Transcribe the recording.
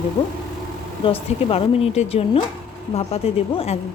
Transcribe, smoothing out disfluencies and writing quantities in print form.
দেবো। 10 থেকে 12 মিনিটের জন্য ভাপাতে দেবো।